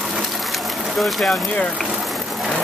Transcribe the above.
It goes down here.